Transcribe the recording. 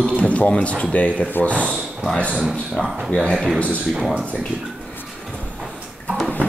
Performance today. That was nice, and we are happy with the 3 points. Thank you.